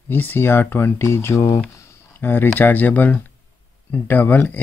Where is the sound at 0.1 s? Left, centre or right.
Left.